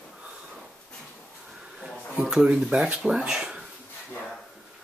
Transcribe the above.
Including the backsplash. Yeah.